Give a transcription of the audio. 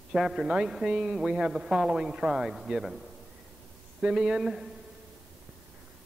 Chapter 19, we have the following tribes given. Simeon,